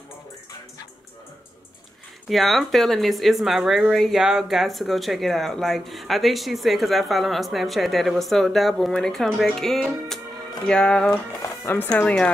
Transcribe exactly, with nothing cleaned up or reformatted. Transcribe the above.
Yeah, I'm feeling this. It's my Ray Ray. Y'all got to go check it out. Like, I think she said, because I follow her on Snapchat, that it was sold out. But when it come back in, y'all, I'm telling y'all.